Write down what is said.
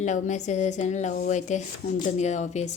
Love messages అని love అయితే ఉంటుంది కదా ఆబ్వియస్లీ.